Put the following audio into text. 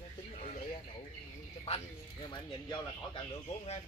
Trứng nó bị vậy á, độ cái banh. Nhưng mà em nhìn vô là khỏi cần lựa cuốn ha.